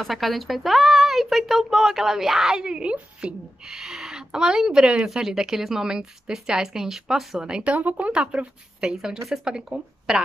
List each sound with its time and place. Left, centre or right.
0.0 s speech: centre; by 3.3 s right
3.6 s speech: centre
7.7 s a woman's voice: right; by 10.2 s centre